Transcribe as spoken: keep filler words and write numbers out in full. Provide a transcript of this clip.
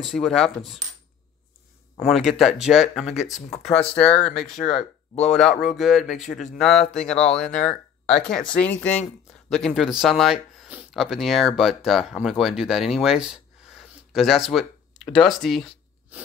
See what happens. I wanna get that jet. I'm gonna get some compressed air and make sure I blow it out real good. Make sure there's nothing at all in there. I can't see anything looking through the sunlight up in the air, but uh, I'm gonna go ahead and do that anyways, 'cause that's what Dusty